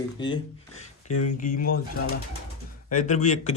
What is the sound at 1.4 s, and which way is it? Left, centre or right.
Speech, left.